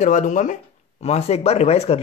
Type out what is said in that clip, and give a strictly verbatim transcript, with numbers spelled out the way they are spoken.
करवा दूंगा मैं, वहाँ से एक बार रिवाइज कर।